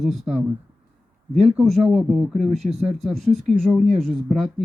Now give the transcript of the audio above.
Pozostałych. Wielką żałobą okryły się serca wszystkich żołnierzy z bratnich.